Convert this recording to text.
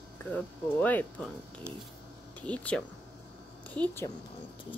Good boy, Punky. Teach him. Teach him, Punky.